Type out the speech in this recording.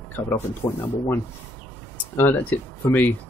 Covered off in point number 1. That's it for me.